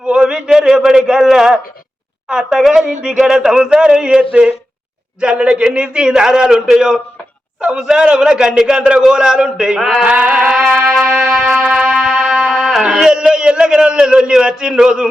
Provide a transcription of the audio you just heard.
ఓ బిడ్డ, రేపటి కల్లా అత్తగారింటి కాడ సంసారం చేస్తే జల్లడికి ఎన్ని సీదారాలు ఉంటాయో సంసారమున కన్ని గందరగోళాలుంటాయి. ఎల్లో ఎల్లగరల్లో లొల్లి వచ్చిన రోజు.